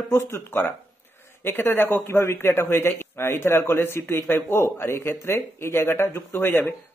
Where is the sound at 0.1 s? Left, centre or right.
Left.